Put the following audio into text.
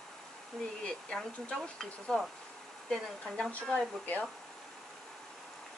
근데 이게 양이 좀 적을 수도 있어서 그때는 간장 추가해 볼게요.